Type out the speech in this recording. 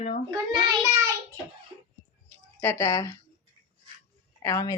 Good night. Tata. আমার।